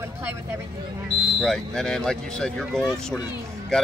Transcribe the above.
And play with everything you have. Right, and then like you said, your goal sort of got